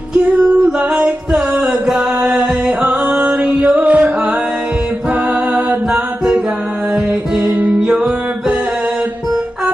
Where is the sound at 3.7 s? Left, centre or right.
Right.